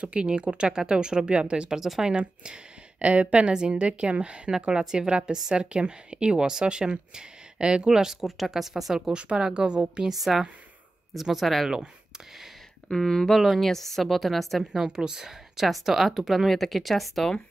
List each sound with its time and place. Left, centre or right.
0.1 s a woman's voice: right
1.7 s a woman's voice: centre
3.0 s a woman's voice: right; by 9.0 s centre
9.0 s a woman's voice: right
11.1 s speech: centre
12.9 s speech: centre
14.7 s speech: centre